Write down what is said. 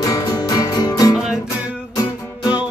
I do know.